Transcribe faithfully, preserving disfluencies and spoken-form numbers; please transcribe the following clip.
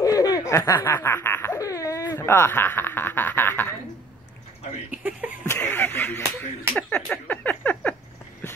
I mean, I probably don't say it as much as I should.